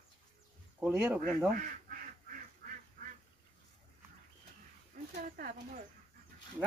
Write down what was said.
Coleira, o grandão. Onde ela tava, amor?